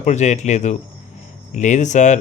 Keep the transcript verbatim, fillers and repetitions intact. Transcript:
చేయట్లేదు. లేదు సార్.